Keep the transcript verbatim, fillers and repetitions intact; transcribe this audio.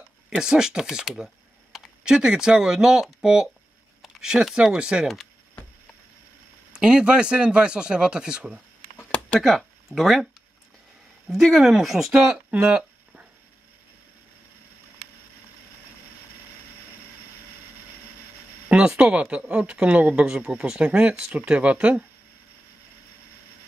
е същата в изхода. четири цяло и едно по шест цяло и седем. И ни двайсет и седем до двайсет и осем вата в изхода. Така, добре. Вдигаме мощността на на сто вата. А, тук много бързо пропуснахме сто вата.